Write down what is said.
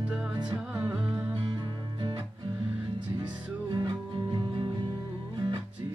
चिसो।